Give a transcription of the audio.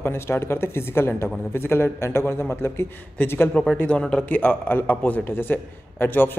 अपन start करते हैं physical antagonism. Physical antagonism मतलब कि फिजिकल प्रॉपर्टी दोनों ड्रग की अपोजिट है। जैसे एड्जॉर्प्शन।